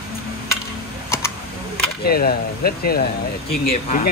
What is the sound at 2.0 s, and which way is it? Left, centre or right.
Speech, left.